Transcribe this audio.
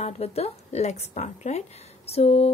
Start with the legs part, right? So